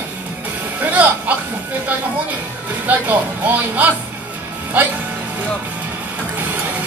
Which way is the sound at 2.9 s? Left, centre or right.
Right.